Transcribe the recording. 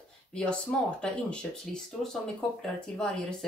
Vi har smarta inköpslistor som är kopplade till varje recept.